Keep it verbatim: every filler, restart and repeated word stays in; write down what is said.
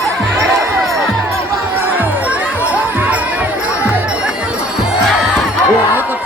โอ้เอากับ